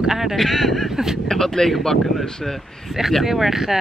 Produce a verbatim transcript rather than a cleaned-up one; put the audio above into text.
Aardig. En wat lege bakken. Dus, uh, Het is echt ja. heel erg.